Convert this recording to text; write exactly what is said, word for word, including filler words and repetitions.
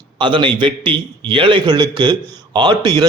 அதனை வெட்டி ஏழைகளுக்கு ஆட்டு.